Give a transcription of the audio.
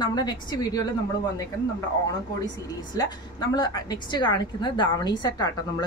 നമ്മുടെ നെക്സ്റ്റ് വീഡിയോയിൽ നമ്മൾ വന്നേക്കുന്നത് നമ്മുടെ ഓണക്കോടി സീരീസിൽ നമ്മൾ നെക്സ്റ്റ് കാണിക്കുന്നത് ധാവണി സെറ്റാട്ടോ നമ്മൾ.